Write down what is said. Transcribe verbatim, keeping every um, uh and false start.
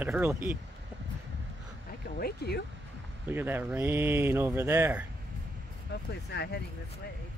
Early. I can wake you. Look at that rain over there. Hopefully it's not heading this way.